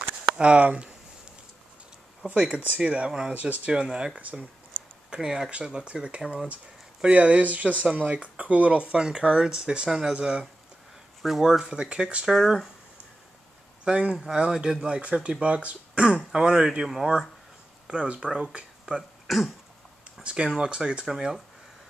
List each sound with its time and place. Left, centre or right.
0.4 s speech: right
2.2 s speech: right
3.3 s speech: right
3.7 s speech: centre
4.2 s speech: right
5.1 s speech: centre
12.3 s speech: centre
13.8 s speech: right
15.4 s speech: right
16.8 s speech: centre
17.8 s speech: centre
19.2 s throat clearing: centre
20.4 s speech: centre